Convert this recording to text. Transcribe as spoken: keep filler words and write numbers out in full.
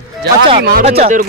अच्छा अच्छा।